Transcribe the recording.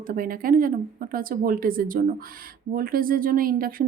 পারি না। কেন জানো? ওটা হচ্ছে ভোল্টেজের জন্য। ভোল্টেজের জন্য ইন্ডাকশান।